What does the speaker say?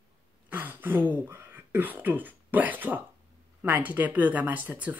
So ist es besser, meinte der Bürgermeister zu.